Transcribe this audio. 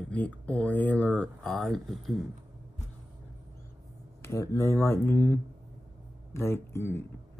The Oiler I Can't may like you. Thank you.